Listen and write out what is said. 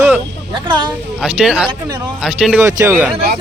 ఎక్కడ? అసిస్టెంట్గా వచ్చావుగా.